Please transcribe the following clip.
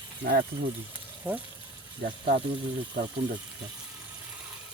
नाही, आतच होती. हं? जास्त आतमध्ये करपून जाते.